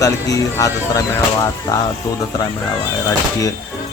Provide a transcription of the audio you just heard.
की हा दसरा मेळावा, तो दसरा मेळावा, राजकीय.